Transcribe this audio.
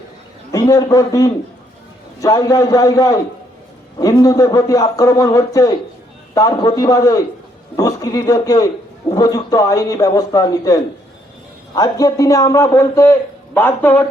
দিনের পর দিন জায়গায় জায়গায় হিন্দুদের প্রতি আক্রমণ হচ্ছে, তার প্রতিবাদে দুষ্কৃতীদেরকে উপযুক্ত আইনি ব্যবস্থা নিতেন। আজকের দিনে আমরা বলতে বাধ্য।